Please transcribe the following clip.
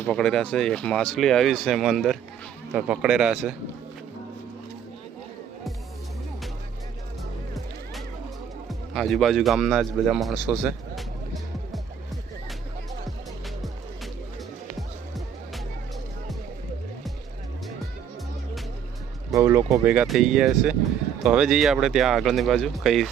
પકડી રહ્યા છે. એક માછલી આવી છે એમાં અંદર, તો પકડી રહ્યા છે. આજુબાજુ ગામના જ બધા માણસો છે. બહુ લોકો ભેગા થઈ ગયા છે. તો હવે જઈએ આપણે ત્યાં આગળની બાજુ કઈ.